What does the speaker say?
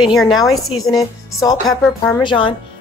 In here now I season it, salt, pepper, Parmesan.